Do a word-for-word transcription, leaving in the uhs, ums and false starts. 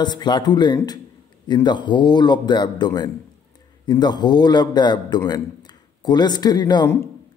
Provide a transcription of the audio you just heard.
Flatulent in the whole of the abdomen, in the whole of the abdomen. Cholesterinum.